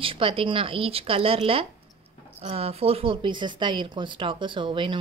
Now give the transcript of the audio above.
Each பார்த்தீங்கன்னா each கலரில் 4 4 pieces தான் இருக்கும் ஸ்டாக்கு. ஸோ வேணும்.